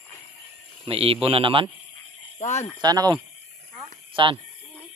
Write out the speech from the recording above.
May ibon na naman. Saan? Saan ako? Saan?